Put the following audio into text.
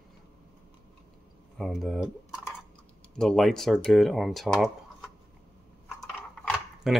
The lights are good on top. And